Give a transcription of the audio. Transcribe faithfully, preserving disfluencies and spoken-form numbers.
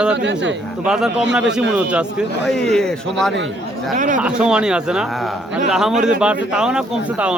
হাজার তিনশো। তো বাজার কম না বেশি মনে হচ্ছে আজকে? ওই সমানই। সমানই আছে না? হ্যাঁ। মানে আহামরি যে বাড়ছে তাও না, কমছে তাও।